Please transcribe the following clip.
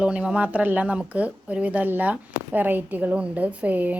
Aglaonema മാത്രമല്ല, നമുക്ക് ഒരുവിധം എല്ലാ വെറൈറ്റികളും ഉണ്ട്. ഫേൺ.